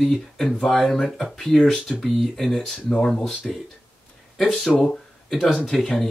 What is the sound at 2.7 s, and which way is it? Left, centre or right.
Speech, centre.